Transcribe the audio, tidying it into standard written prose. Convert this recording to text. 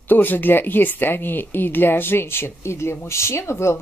Тоже есть они и для женщин, и для мужчин.